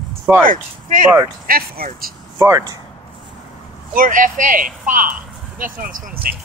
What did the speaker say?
Fart. Fart. F art. Fart. Or F-A. Fa. But that's not as fun to say.